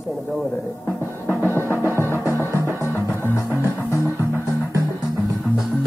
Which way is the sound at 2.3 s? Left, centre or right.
Right.